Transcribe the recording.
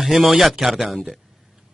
حمایت کردند.